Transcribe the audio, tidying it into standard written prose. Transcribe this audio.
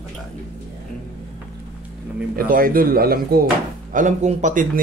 Malayo. Ito idol, alam kong patid ni.